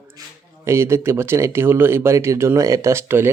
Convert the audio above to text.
এই যে দেখতে পাচ্ছেন, এটি হলো এই বাড়িটির জন্য অ্যাটাচ টয়লেট।